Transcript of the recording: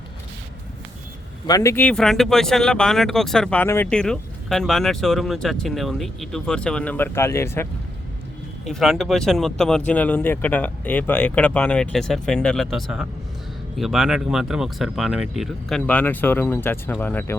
బండికి ఫ్రంట్ పొజిషన్లో బానట్కి ఒకసారి పాన పెట్టిర్రు, కానీ బానట్ షోరూమ్ నుంచి వచ్చిందే ఉంది. ఈ 247 నెంబర్ కాల్ చేయరు సార్. ఈ ఫ్రంట్ పొజిషన్ మొత్తం ఒరిజినల్ ఉంది. ఎక్కడ పాన పెట్టలేదు సార్, ఫెండర్లతో సహా. ఇక బానట్కి మాత్రం ఒకసారి పాన పెట్టిర్రు, కానీ బానట్ షోరూమ్ నుంచి వచ్చిన బానటే.